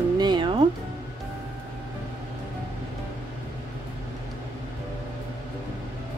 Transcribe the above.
Now.